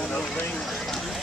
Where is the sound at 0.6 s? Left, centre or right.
Centre.